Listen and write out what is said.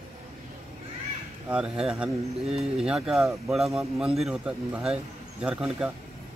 और है हम यहाँ का बड़ा मंदिर होता है झारखंड का।